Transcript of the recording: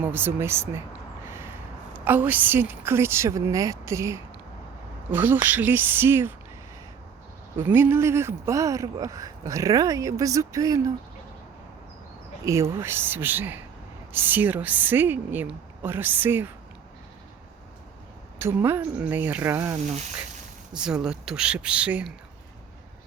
Мов зумисне. А осінь кличе в нетрі, в глуш лісів, в мінливих барвах грає безупину. І ось вже сіро-синім оросив туманний ранок золоту шипшину.